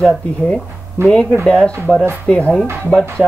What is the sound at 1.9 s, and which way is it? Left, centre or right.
Speech, left.